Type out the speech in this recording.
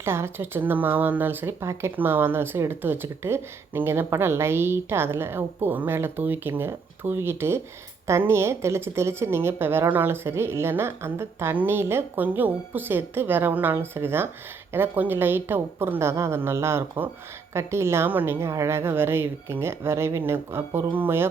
அரைச்சி வச்சுருந்த மாவாக இருந்தாலும் சரி, பாக்கெட் மாவாக இருந்தாலும் சரி, எடுத்து வச்சுக்கிட்டு நீங்கள் என்ன பண்ணால் லைட்டாக அதில் உப்பு மேலே தூவிக்கிங்க. தூவிக்கிட்டு தண்ணியை தெளித்து தெளித்து நீங்கள் இப்போ விரவுனாலும் சரி, இல்லைன்னா அந்த தண்ணியில் கொஞ்சம் உப்பு சேர்த்து விரவுனாலும் சரி தான். ஏன்னா கொஞ்சம் லைட்டாக உப்பு இருந்தால் தான் அது நல்லாயிருக்கும். கட்டி இல்லாமல் நீங்கள் அழகாக விரவி வைக்கிங்க. விரவி பொறுமையாக.